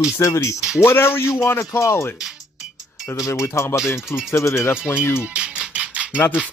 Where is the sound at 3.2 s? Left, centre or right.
Left.